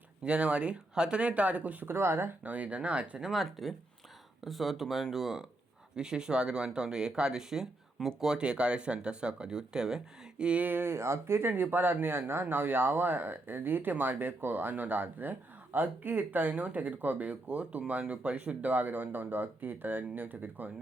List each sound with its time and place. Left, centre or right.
0.3 s speech: right
1.9 s speech: right
2.4 s speech: right
3.2 s speech: centre
8.4 s speech: right
10.7 s speech: right